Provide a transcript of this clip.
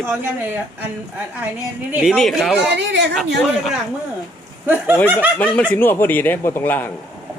เขายังไงอันอายเนี่ยนี่ นี่เขา นี่เด้ข้าวเหนียว โอ้ยไปล้างมือ โอ้ยมันสินัวพอดีเด้บ่ต้องล้าง